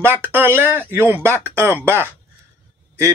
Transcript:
Bak anlè, yon bak anba.